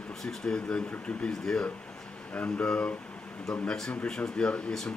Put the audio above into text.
To 6 days the infectivity is there, and the maximum patients, they are asymptomatic.